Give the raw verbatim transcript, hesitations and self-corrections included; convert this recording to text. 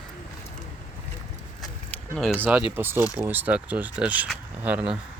Ну і ззаді по стопу ось так теж, теж гарно.